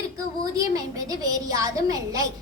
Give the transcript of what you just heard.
ஊதியம் என்பது வேறு யாதும் இல்லை.